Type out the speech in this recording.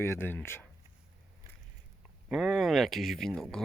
Pojedyncza. No, jakieś winogrona.